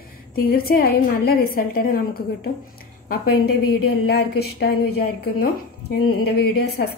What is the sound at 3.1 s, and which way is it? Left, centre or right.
A woman's voice, left.